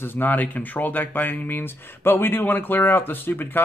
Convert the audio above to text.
Is not a control deck by any means, but we do want to clear out the stupid